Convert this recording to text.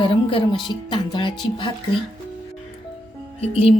गरम गरम अशी तांदळाची भाकरी, लिंबू.